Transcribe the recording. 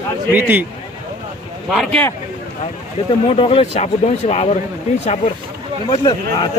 मेथी. बारक्या ते मोठ वगैरे शापूर 200 बाबर 3 शापूर.